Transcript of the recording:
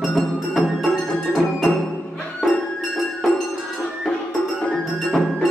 (no speech)